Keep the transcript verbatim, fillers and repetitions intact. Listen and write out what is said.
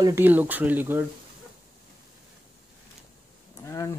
Quality looks really good, and